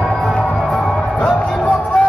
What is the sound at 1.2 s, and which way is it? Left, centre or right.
Music, left.